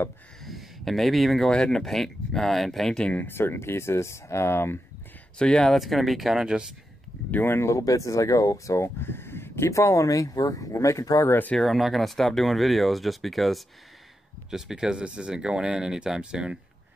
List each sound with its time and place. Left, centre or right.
0.5 s speech: centre
3.2 s speech: left
5.4 s speech: centre
5.8 s speech: centre
7.2 s speech: left
9.0 s a sound: left
9.7 s speech: left
11.5 s speech: centre